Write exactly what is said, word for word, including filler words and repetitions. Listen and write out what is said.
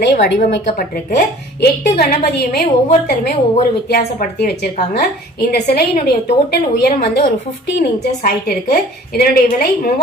வடிவமைக்கப்பட்டிருக்கு. எட்டு கணபதியுமே ஒவ்வொருத்தருமே ஒவ்வொரு வித்தியாசப்படுத்தி வச்சிருக்காங்க. இந்த சிலையினுடைய டோட்டல் உயரம் வந்து ஒரு fifteen inches height இருக்கு. இதனுடைய விலை.